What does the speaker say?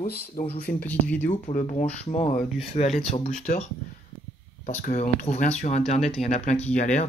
Donc je vous fais une petite vidéo pour le branchement du feu à LED sur booster, parce qu'on ne trouve rien sur internet et il y en a plein qui galèrent.